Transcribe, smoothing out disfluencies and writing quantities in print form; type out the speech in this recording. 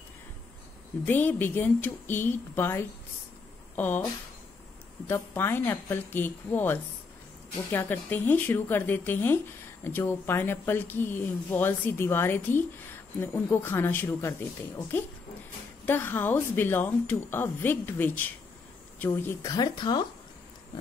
They began to eat bites of the pineapple cake walls. वो क्या करते हैं, शुरू कर देते हैं, जो पाइनएप्पल की वॉल्स की दीवारें थी उनको खाना शुरू कर देते हैं। Okay, the house belong to a wicked witch. जो ये घर था।